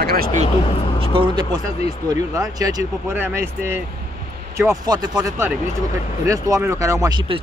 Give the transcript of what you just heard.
Instagram și pe YouTube și pe oriunde postează istoriuri, da? Ceea ce, după părerea mea, este ceva foarte, foarte tare. Gândiți-vă că restul oamenilor care au mașini pe